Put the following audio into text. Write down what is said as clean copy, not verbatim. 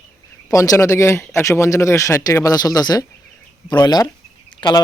55 থেকে 155 থেকে 60 টাকা বাজার চলতেছে ব্রয়লার। কালার।